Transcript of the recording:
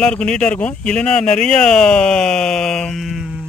நல்லாயிருக்கும், நீட்டாக இருக்கும். இல்லைன்னா நிறையா.